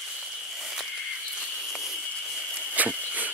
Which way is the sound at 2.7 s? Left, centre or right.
Right.